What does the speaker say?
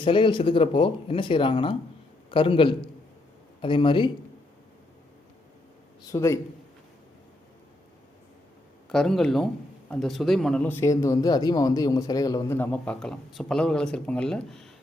சிலைகள் செதுக்கிறப்போ என்ன செய்கிறாங்கன்னா கருங்கல், அதே மாதிரி சுதை, கருங்கல்லும் அந்த சுதை மணலும் சேர்ந்து வந்து அதிகமாக வந்து இவங்க சிலைகளை வந்து நம்ம பார்க்கலாம். ஸோ பல்லவர் கால சிற்பங்களில்.